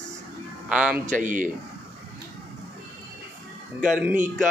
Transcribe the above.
आम चाहिए। गर्मी का।